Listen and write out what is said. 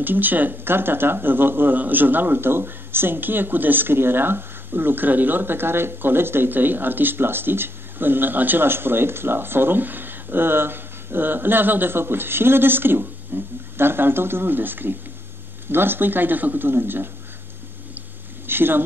În timp ce cartea ta, jurnalul tău, se încheie cu descrierea lucrărilor pe care colegi de-ai tăi, artiști plastici, în același proiect, la forum, le aveau de făcut. Și ei le descriu. Dar pe al tău tu nu-l descrii. Doar spui că ai de făcut un înger. Și rămâne.